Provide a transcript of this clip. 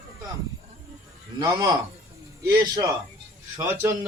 নম এষ সচন্দ।